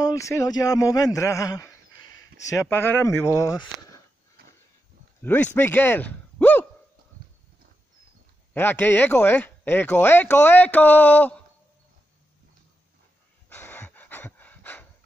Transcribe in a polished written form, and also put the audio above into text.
Si lo llamo vendrá, se apagará mi voz. Luis Miguel. ¡Uh! Aquí hay eco, ¿eh? ¡Eco, eco, eco!